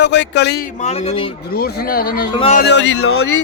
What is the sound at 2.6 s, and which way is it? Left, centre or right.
Speech, left.